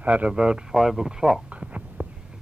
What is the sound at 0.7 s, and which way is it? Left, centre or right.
Speech, centre.